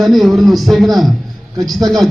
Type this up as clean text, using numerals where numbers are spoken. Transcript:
కానీ ఎవరైనా వస్తే ఖచ్చితంగా.